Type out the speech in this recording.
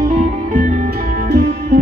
(no speech)